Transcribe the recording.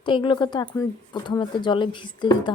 তো এগুলোকে তো এখন প্রথমে তো জলে ভিজতে দিতে।